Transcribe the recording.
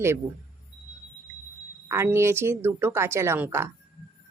লেবু, আর নিয়েছি দুটো কাঁচা লঙ্কা।